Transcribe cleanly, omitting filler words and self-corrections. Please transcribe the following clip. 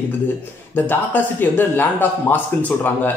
இருக்குது. இந்த டாக்கா சிட்டி வந்து லேண்ட் ஆஃப் மாஸ்க்னு சொல்றாங்க.